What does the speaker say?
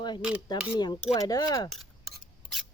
ยนี่ตับเมี่ยงกล้วยเด้อ